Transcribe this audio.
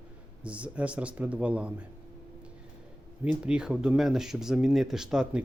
з S-розпредвалами. Він приїхав до мене, щоб замінити штатний.